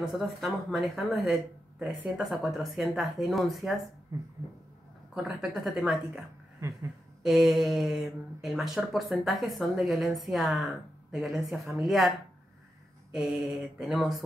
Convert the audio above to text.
Nosotros estamos manejando desde 300 a 400 denuncias con respecto a esta temática. El mayor porcentaje son de violencia familiar. Tenemos